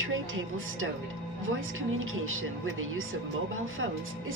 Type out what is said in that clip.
Tray table stowed. Voice communication with the use of mobile phones is